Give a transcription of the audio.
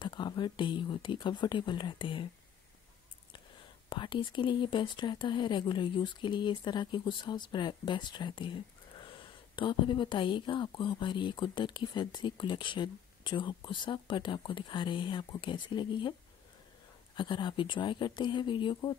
थकावट नहीं होती, कंफर्टेबल रहते हैं। पार्टीज़ के लिए ये बेस्ट रहता है, रेगुलर यूज़ के लिए इस तरह के खुस्सा बेस्ट रहते हैं। तो आप हमें बताइएगा आपको हमारी ये कुंदन की फैंसी कलेक्शन जो हम खुस्सा पर आपको दिखा रहे हैं आपको कैसी लगी है। अगर आप इंजॉय करते हैं वीडियो को।